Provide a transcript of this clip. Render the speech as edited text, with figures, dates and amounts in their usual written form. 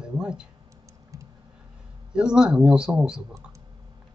Мать. Я знаю, у меня у самого собака.